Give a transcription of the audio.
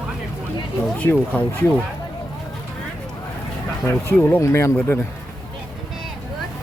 เข้าคิว เข้าคิว เข้าคิวลงแม่นเบิดเด้อนี่